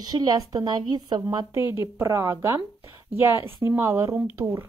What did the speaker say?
Решили остановиться в мотеле «Прага». Я снимала рум-тур.